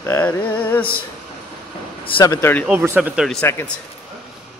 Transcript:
That is 7:30, over 7:30 seconds.